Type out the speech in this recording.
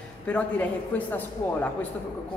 Però direi che questa scuola, questo,